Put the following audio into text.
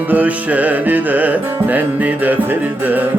Döşeli de nenni de Feride.